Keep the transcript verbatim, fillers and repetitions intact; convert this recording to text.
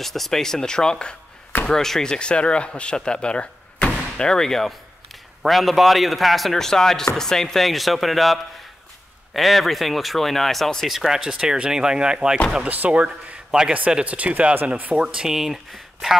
Just the space in the trunk, groceries, et cetera. Let's shut that better. There we go. Around the body of the passenger side, just the same thing, just open it up. Everything looks really nice. I don't see scratches, tears, anything like, like of the sort. Like I said, it's a two thousand fourteen power.